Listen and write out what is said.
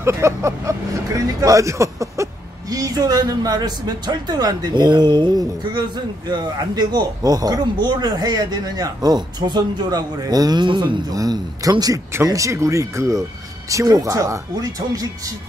예. 그러니까 맞아. 이조라는 말을 쓰면 절대로 안 됩니다. 오. 그것은 안 되고 어허. 그럼 뭐를 해야 되느냐? 조선조라고 그래요. 조선조. 정식 우리 그 칭호가. 그렇죠. 우리 정식.